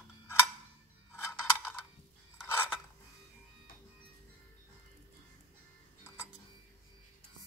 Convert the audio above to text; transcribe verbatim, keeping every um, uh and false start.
(no speech)